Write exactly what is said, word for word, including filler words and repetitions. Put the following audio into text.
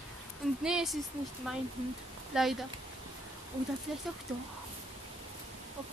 Und nee, es ist nicht mein Hund. Leider. Oder vielleicht auch doch.